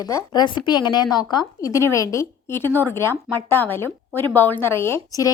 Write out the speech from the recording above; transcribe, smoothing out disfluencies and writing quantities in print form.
Recipe എങ്ങനെയെന്ന് നോക്കാം. ഇതിനു വേണ്ടി 200 ഗ്രാം മട്ടാവലും ഒരു ബൗൾ നിറയെ.